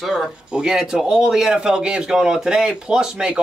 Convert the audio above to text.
Sir. We'll get into all the NFL games going on today, plus make